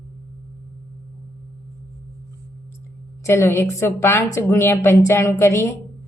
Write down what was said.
ચલો, 105 ગુણ્યા 95 કરીએ.